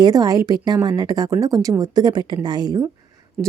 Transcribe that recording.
ఏదో ఆయిల్ పెట్టినామా అన్నట్టు కాకుండా కొంచెం ఒత్తుగా పెట్టండి ఆయిల్.